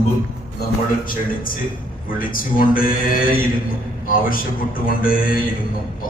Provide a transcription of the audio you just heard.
നമ്മൾ ക്ഷണിച്ച് വിളിച്ചുകൊണ്ടേയിരുന്നു, ആവശ്യപ്പെട്ടുകൊണ്ടേയിരുന്നു.